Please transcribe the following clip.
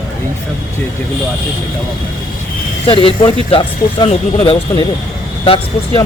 এইসব যেগুলো আছে সেটাও আমরা দেখছি। স্যার, এরপরে কি টাস্ক ফোর্স আর নতুন কোনো ব্যবস্থা নেবে? টাস্ক ফোর্স কি?